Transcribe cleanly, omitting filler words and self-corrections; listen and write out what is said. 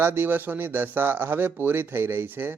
દિવસોની દશા હવે પૂરી થઈ રહી છે.